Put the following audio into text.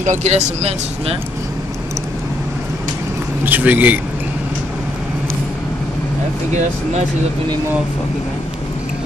Go get us some munchies, man. What you finna get? I finna get us some munchies up in these motherfuckers, man.